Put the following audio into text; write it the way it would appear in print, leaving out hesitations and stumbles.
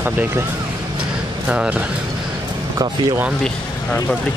आप देख लें, और काफ़ी अवाम भी, पब्लिक।